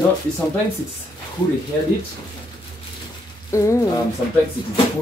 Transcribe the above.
No, sometimes it's who repaired it. Sometimes it is.